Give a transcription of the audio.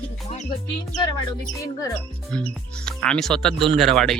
तीन घर वाढवली, तीन घर. आम्ही स्वतःच दोन घरं वाढवली.